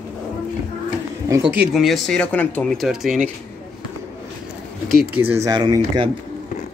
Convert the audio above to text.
Amikor két gumi összeér, akkor nem tudom, mi történik. Két kézzel zárom inkább.